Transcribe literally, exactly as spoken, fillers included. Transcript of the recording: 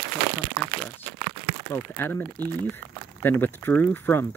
shall come after us. Both Adam and Eve then withdrew from